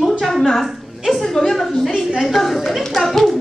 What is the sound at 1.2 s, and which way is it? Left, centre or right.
A woman's voice, centre.